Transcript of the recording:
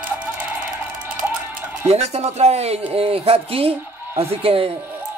Y en este no trae hotkey, así que.